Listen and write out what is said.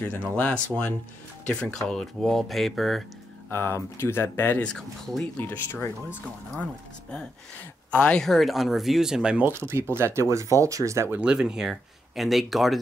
Than the last one. Different colored wallpaper. Dude, that bed is completely destroyed. What is going on with this bed? I heard on reviews and by multiple people that there was vultures that would live in here, and they guarded.